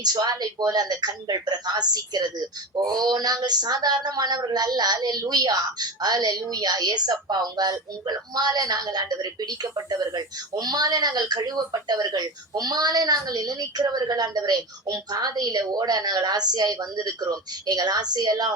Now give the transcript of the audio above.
ஜுவாலை போல அந்த கண்கள் பிரகாசிக்கிறது. ஓ, நாங்கள் சாதாரணமானவர்கள் அல்ல. அல்லேலூயா, அல்லேலூயா. ஏசப்பா, உங்கள் உம்மால நாங்கள் ஆண்டவரை பிடிக்கப்பட்டவர்கள், உம்மால நாங்கள் கழுவப்பட்டவர்கள், உம்மால நாங்கள் நிலைநிற்கிறவர்கள் ஆண்டவரே. உம் பாதையில ஓட நாங்கள் ஆசையாய் வந்திருக்கிறோம். எங்கள் ஆசையெல்லாம்.